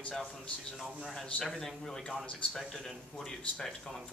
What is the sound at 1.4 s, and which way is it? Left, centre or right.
A man's voice, centre.